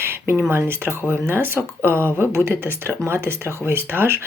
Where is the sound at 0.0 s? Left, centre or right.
Right.